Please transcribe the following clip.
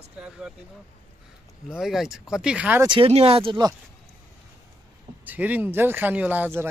ल है गाइज, कति खाएर छेर्ने हो आज, ल छेरिन्जेल खाने होला आज।